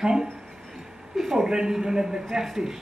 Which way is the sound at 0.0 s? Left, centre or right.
Centre.